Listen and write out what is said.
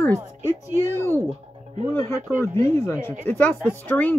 It's you! Who the heck are these entrants? It's us, the Stream.